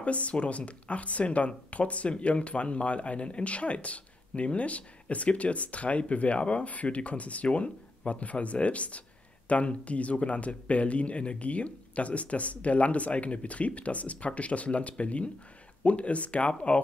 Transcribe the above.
Es 2018 dann trotzdem irgendwann mal einen Entscheid. Nämlich, es gibt jetzt drei Bewerber für die Konzession, Vattenfall selbst, dann die sogenannte Berlin Energie, das ist der landeseigene Betrieb, das ist praktisch das Land Berlin. Und es gab auch